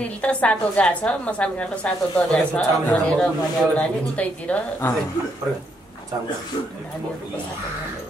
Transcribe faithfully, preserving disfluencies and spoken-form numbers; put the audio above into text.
त सातो गएको छ, मसान घाटमा सातो दब्या छ भनेर भन्यो हुनाले उतैतिर।